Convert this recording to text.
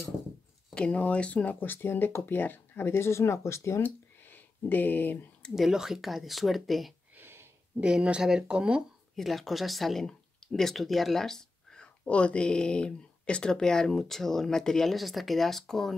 Que no es una cuestión de copiar, a veces es una cuestión de lógica, de suerte, de no saber cómo y las cosas salen, de estudiarlas o de estropear muchos materiales hasta que das con.